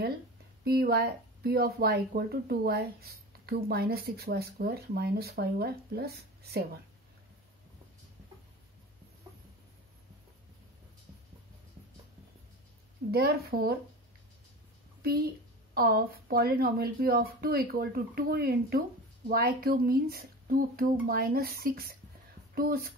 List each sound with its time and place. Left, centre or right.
0.7 s speech: right
13.1 s speech: right
15.0 s a child's voice: right